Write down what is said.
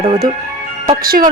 ಪಕ್ಷಿಗಳು.